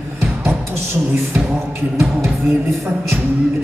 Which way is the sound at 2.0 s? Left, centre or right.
Right.